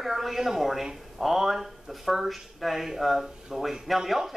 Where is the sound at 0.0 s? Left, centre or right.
Centre.